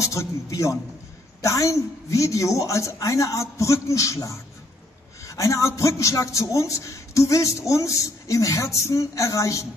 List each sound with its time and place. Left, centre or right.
0.0 s a man's voice: left